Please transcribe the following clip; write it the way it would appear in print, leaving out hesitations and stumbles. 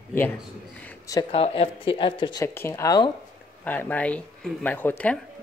Yeah. Check out after checking out my hotel.